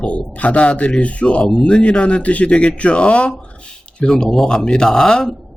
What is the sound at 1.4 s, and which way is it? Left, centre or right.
Speech, centre.